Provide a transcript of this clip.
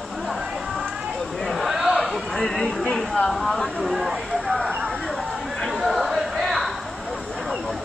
Reading how to.